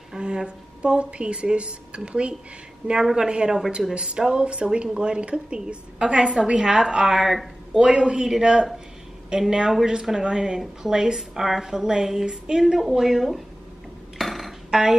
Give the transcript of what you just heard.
I have both pieces complete. Now we're going to head over to the stove so we can go ahead and cook these. Okay, so we have our oil heated up, and now we're just going to go ahead and place our fillets in the oil. I